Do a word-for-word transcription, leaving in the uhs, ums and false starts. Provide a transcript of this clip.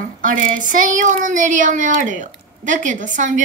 あれ、専用の練り飴あるよ。だけどさんびゃく。